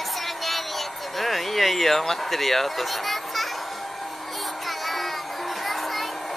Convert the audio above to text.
うん、いいよいいよ、待ってるよ、お父さん。いいから乗りなさい。